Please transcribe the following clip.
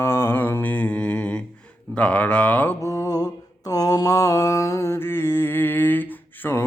আমি দাঁড়াবো তোমারই।